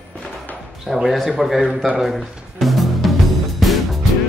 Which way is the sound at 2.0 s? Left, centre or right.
Centre.